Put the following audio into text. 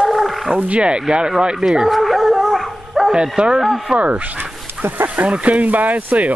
Old Jack got it right there. Had third and first on a coon by himself.